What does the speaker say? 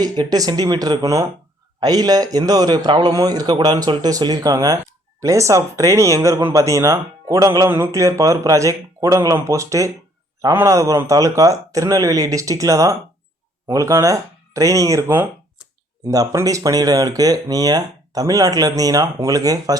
8 centimetre இருக்கணும். ஐயில் எந்த ஒரு ப்ராப்ளமும் இருக்கக்கூடாதுன்னு சொல்லிட்டு சொல்லியிருக்காங்க. Place of training எங்கே இருக்குன்னு பார்த்தீங்கன்னா, Kudankulam nuclear power project, Kudankulam post, Ramanathapuram taluka, Tirunelveli டிஸ்ட்ரிக்டில் தான் உங்களுக்கான ட்ரைனிங் இருக்கும். இந்த அப்ரண்டிஸ் பணியிடங்களுக்கு நீங்கள் தமிழ்நாட்டில் இருந்தீங்கன்னா உங்களுக்கு ஃபஸ்ட்.